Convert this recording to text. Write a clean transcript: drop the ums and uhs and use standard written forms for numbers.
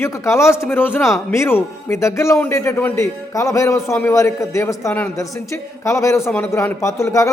ఈ యొక్క కాలాష్టమి రోజున మీరు మీ దగ్గరలో ఉండేటటువంటి కాలభైరవ స్వామి వారి యొక్క దేవస్థానాన్ని దర్శించి కాలభైరవ స్వామి అనుగ్రహాన్ని పాత్రలు కాగలరు.